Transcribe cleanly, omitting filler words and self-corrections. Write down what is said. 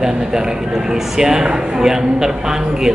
Negara Indonesia yang terpanggil.